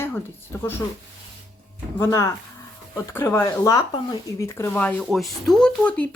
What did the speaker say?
Годиться. Тому що вона відкриває лапами і відкриває ось тут, от, і.